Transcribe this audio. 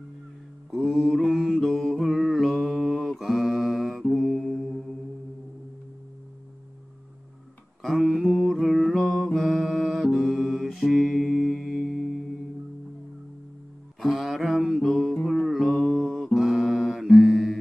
구름도 흘러가고 강물 흘러가듯이 바람도 흘러가네.